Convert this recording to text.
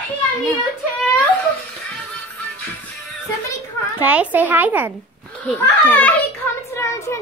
On YouTube. Somebody comment. Okay, say hi then. Hi! Commented on our channel.